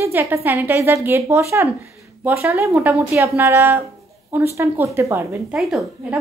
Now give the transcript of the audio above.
যে একটা sanitiser gate বসালে মোটামুটি আপনারা অনুষ্ঠান করতে পারবেন, তাই তো? এটা।